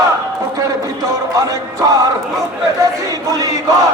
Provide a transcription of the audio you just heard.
বুকের ভিতর অনেক ঝড়, বুক পেতেছি গুলি কর।